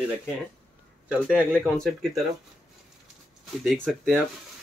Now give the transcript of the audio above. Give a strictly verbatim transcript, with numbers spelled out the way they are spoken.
रखे हैं। चलते हैं अगले कॉन्सेप्ट की तरफ। ये देख सकते हैं आप।